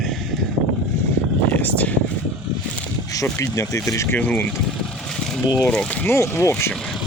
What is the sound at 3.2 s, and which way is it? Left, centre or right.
Speech, left.